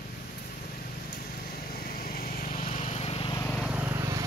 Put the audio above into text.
(no speech)